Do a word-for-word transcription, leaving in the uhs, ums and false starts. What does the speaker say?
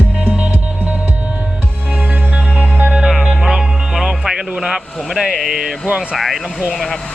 อ่ามาลองมาลองไฟกันดูนะครับ ผมไม่ได้ไอ้พ่วงสายลำโพงนะครับ